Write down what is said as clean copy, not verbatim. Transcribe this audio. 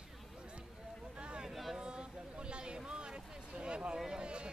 Con la demora, eso.